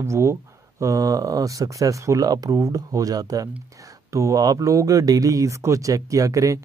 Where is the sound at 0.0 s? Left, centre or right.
Right.